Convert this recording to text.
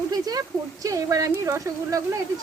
উঠেছে, ফুটছে। এবার আমি রসগোল্লাগুলো একটু।